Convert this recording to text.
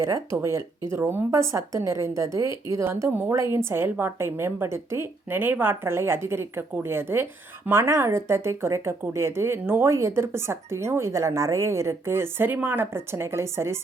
துவையல். இது ரொம்ப சத்து நிறைந்தது. இது மூளையின் செயல்பாட்டை மேம்படுத்தி நினைவாற்றலை அதிகரிக்கக்கூடியது, மன அழுத்தத்தை குறைக்கக்கூடியது, நோய் எதிர்ப்பு சக்தியும் இதில் நிறைய இருக்குது, செரிமான பிரச்சனைகளை சரி.